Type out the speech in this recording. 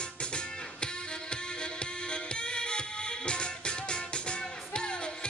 No, no, no, no.